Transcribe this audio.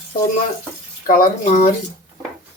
ഒന്ന് കളർ മാറി.